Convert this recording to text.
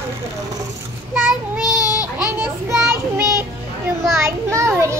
Like me and subscribe me to my movie.